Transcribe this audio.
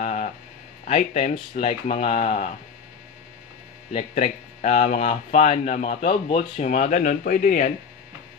items like mga electric, mga fan na mga 12 volts, yung mga ganun, pwede yan.